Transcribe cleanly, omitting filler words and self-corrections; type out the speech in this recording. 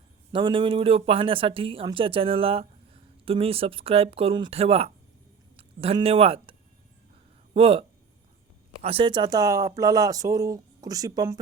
नवनवीन व्हिडिओ पाहण्यासाठी आमच्या चॅनलला तुम्ही सबस्क्राईब करून ठेवा. धन्यवाद. व असेच आता आपल्याला सौर कृषी पंप.